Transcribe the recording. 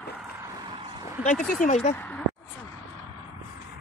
Дань, ты все снимаешь, да?